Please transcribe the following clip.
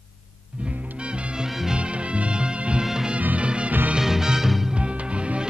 (no speech)